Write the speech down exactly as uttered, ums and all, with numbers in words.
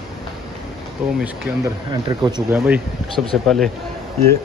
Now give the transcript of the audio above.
तो हम इसके अंदर एंटर कर चुके हैं भाई। सबसे पहले ये।